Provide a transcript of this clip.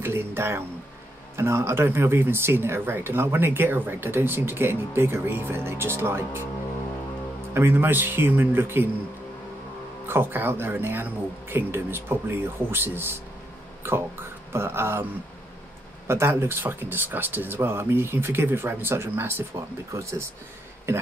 Down. And I don't think I've even seen it erect. And like when they get erect, they don't seem to get any bigger either. They just like, I mean, the most human looking cock out there in the animal kingdom is probably a horse's cock. But that looks fucking disgusting as well. I mean, you can forgive it for having such a massive one because it's, you know,